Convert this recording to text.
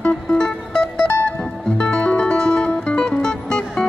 (no speech)